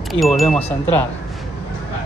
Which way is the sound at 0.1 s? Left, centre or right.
Centre.